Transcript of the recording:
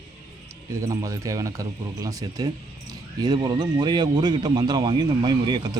இதுக்கு நம்ம அதுக்கு தேவையான கருப்பொருட்கள்லாம் சேர்த்து இது போல் வந்து முறையாக குருக்கிட்ட மந்திரம் வாங்கி இந்த மாதிரி முறையை கற்று.